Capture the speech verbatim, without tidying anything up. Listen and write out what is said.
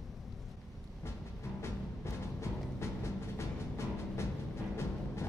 (no speech)